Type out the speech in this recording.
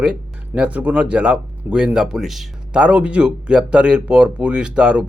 নেত্রকোনা জেলা গোয়েন্দা পুলিশ। তার অভিযোগ, গ্রেপ্তারের পর পুলিশ তার